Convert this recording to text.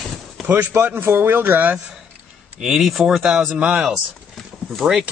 Push button four-wheel drive, 84,000 miles. Brake.